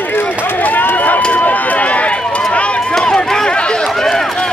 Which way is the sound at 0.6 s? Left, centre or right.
Left.